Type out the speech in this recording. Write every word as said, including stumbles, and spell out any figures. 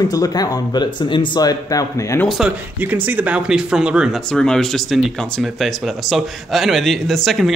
To look out on, but it's an inside balcony, and also you can see the balcony from the room. That's the room I was just in. You can't see my face, whatever. So uh, anyway, the, the second thing